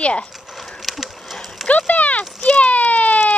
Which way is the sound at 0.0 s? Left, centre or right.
Left.